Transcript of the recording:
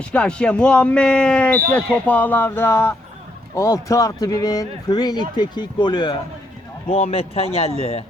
Karşıya Muhammed ve top ağlarda. 6+1'in Free Lig'deki ilk golü Muhammed'ten geldi.